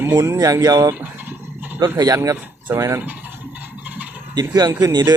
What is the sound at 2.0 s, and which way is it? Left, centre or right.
Speech, right.